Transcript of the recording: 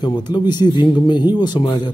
का मतलब इसी रिंग में ही वो समा जाता।